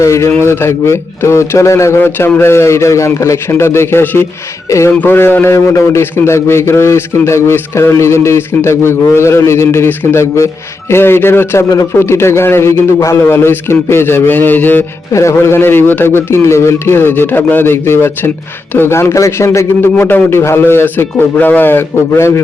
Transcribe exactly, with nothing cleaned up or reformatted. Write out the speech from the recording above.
এইটার মধ্যে থাকবে। তো চলেন, এখন হচ্ছে আমরা এইটার গান কালেকশনটা দেখে আসি। এম ফোর ওয়ানের মোটামুটি স্কিন থাকবে, একেরও স্কিন থাকবে, স্কারও লিজেন্ডারি স্কিন থাকবে, গ্রোজারও লিজেন্ডারি স্কিন থাকবে। এই এইটার হচ্ছে আপনারা প্রতিটা গানেরই কিন্তু ভালো ভালো স্কিন পেয়ে যাবেন। এই যে প্যারাফল গানের রিভিউ থাকবে তিন লেভেল, ঠিক আছে, যেটা আপনারা দেখতেই পাচ্ছেন। তো গান কালেকশনটা কিন্তু মোটামুটি ভালোই আছে। কোবরা বা কোবরা।